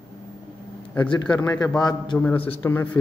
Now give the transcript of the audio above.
Exit करने के बाद जो मेरा सिस्टम है फिर।